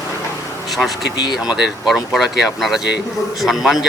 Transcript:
সংস্কৃতি, আমাদের পরম্পরাকে আপনারা যে সম্মান।